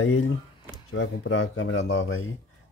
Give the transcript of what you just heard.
Ele. A gente vai comprar uma câmera nova aí.